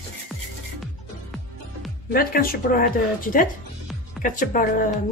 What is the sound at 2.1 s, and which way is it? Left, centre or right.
A woman's voice, centre.